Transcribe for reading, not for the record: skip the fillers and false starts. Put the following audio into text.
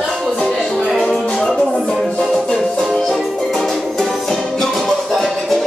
That was it.